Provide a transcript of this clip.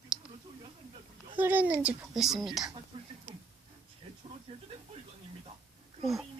흐르는지 보겠습니다. 오.